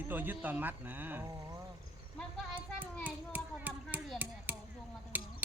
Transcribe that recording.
ตัวยึดตอนมัดนะ อ๋อ มันก็ไอ้สั้นไงที่ว่าเขาทำห้าเหลี่ยมเนี่ยเขาโยงมาตรงนี้